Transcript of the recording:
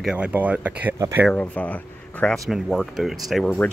Ago, I bought a pair of Craftsman work boots. They were